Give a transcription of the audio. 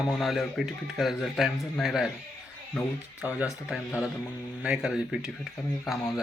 कामावून आल्यावर पेटी फिट करायचा जर टाईम जर नाही राहिला, 9चा जास्त टाईम झाला तर मग नाही करायची पेटी फिट, कारण की कामावर.